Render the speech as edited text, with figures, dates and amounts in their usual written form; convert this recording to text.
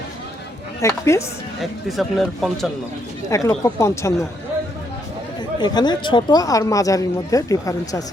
এক পিস? এক পিস আপনার 55। 1,55,000। এখানে ছোট আর মাঝারির মধ্যে ডিফারেন্স আছে।